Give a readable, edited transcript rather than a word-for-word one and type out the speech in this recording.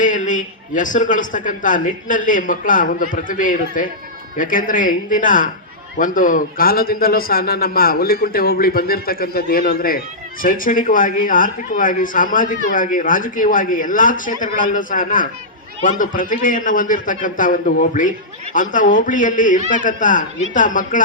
ಯಲ್ಲಿ ಹೆಸರು ಗಳಿಸ್ತಕ್ಕಂಥ ನಿಟ್ಟಿನಲ್ಲಿ ಮಕ್ಕಳ ಒಂದು ಪ್ರತಿಭೆ ಇರುತ್ತೆ. ಯಾಕೆಂದ್ರೆ ಹಿಂದಿನ ಒಂದು ಕಾಲದಿಂದಲೂ ಸಹ ನಮ್ಮ ಹುಲಿಕುಂಟೆ ಹೋಬಳಿ ಬಂದಿರತಕ್ಕಂಥದ್ದು ಏನು ಅಂದ್ರೆ, ಶೈಕ್ಷಣಿಕವಾಗಿ, ಆರ್ಥಿಕವಾಗಿ, ಸಾಮಾಜಿಕವಾಗಿ, ರಾಜಕೀಯವಾಗಿ ಎಲ್ಲಾ ಕ್ಷೇತ್ರಗಳಲ್ಲೂ ಸಹ ಒಂದು ಪ್ರತಿಭೆಯನ್ನು ಹೊಂದಿರತಕ್ಕಂಥ ಒಂದು ಹೋಬಳಿ. ಅಂತ ಹೋಬಳಿಯಲ್ಲಿ ಇರ್ತಕ್ಕಂಥ ಇಂಥ ಮಕ್ಕಳ.